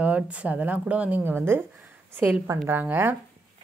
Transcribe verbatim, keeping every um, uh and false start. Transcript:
Shirts அதெல்லாம் கூட வந்து இங்கே வந்து சேல் பண்ணுறாங்க.